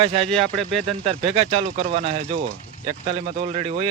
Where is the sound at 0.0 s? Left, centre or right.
Right.